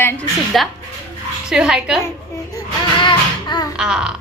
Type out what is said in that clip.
यांची सुद्धा. शिव, हाय कर. आ.